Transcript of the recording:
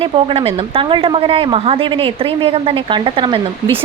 പോകണമെന്നും തങ്ങളുടെ മകനായ മഹാദേവനെ എത്രയും വേഗം തന്നെ കണ്ടെത്തണമെന്നും.